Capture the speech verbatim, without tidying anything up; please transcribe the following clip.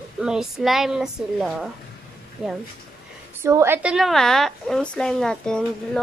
May slime na sila. Yan. So, eto na nga, yung slime natin.